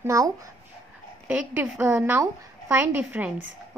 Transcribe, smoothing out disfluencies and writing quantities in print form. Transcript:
Now find difference.